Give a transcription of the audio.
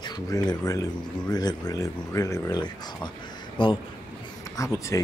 Really, really, really, really, really, really hot. Well, I would say.